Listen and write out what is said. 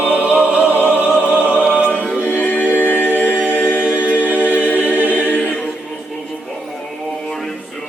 Господу помолимся.